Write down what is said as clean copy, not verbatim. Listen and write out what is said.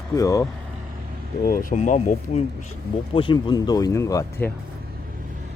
있고요. 또 손마 못 보신 분도 있는 것 같아요.